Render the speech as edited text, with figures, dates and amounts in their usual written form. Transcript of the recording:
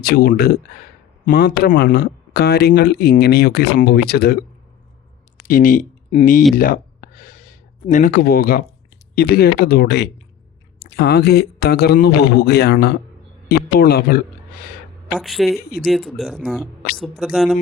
കൊണ്ട് മാത്രമാണ് കാര്യങ്ങൾ ഇങ്ങനെയൊക്കെ സംഭവിച്ചത്. ഇനി നീയില്ല, നിനക്ക് പോകാം. ഇത് കേട്ടതോടെ ആകെ തകർന്നു പോവുകയാണ് ഇപ്പോൾ അവൾ. പക്ഷേ ഇതേ തുടർന്ന് സുപ്രധാനമായ.